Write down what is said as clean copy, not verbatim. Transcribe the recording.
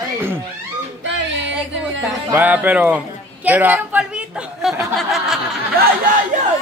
Está bien. Vaya, pero... ¿Quién quiere un polvito? Ya.